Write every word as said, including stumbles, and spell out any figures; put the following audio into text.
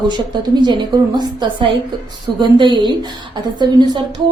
शकता तुम्ही, जेणेकरून मस्त असा एक सुगंध येईल. आता चवीनुसार थोडं.